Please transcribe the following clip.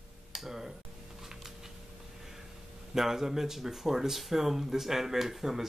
Now, as I mentioned before, this animated film is